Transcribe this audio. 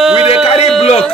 We dey carry block.